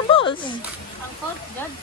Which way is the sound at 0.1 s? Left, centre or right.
Centre.